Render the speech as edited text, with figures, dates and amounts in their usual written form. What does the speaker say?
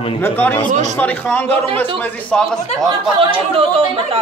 Նկարի ու դուրս արի, խանգարում ես մեզի, սաղը զբաղված։ Խոչընդոտով մտա։